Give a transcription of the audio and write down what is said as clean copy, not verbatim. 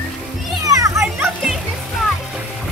Yeah, I love getting this slide.